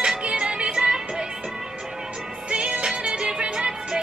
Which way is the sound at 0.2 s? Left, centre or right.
Right.